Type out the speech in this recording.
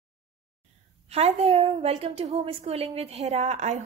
Hi there, welcome to Homeschooling with Hira. I